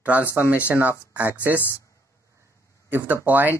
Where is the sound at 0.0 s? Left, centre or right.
Right.